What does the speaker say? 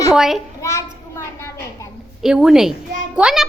હોય? રાજકુમારના બેટા. એવું નહીં, કોના?